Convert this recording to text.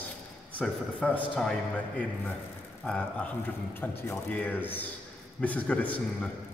So for the first time in 120 odd years, Mrs. Goodison